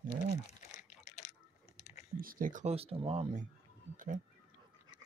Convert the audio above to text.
Yeah. You stay close to mommy, okay?